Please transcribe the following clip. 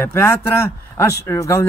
Petrą. Aš gal.